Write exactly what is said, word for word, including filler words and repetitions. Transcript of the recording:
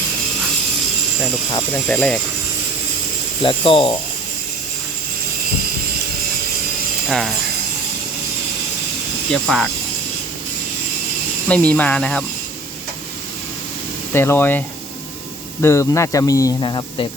แจ้งลูกค้าไปตั้งแต่แรก แล้วก็ อ่า เกียร์ฝาก ไม่มีมานะครับ แต่รอยเดิมน่าจะมีนะครับ แต่